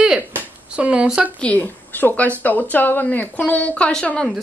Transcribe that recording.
で、そのさっき紹介したお茶はね、この会社なんで。